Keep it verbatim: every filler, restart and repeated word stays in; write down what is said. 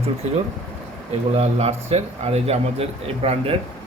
খেজুর, এগুলা লার্সের। আর এই যে আমাদের এই ব্র্যান্ডের।